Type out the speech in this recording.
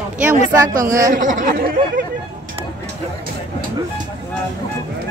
Yang bwsak tongo.